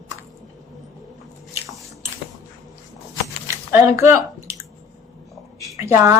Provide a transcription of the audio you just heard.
എനിക്ക്.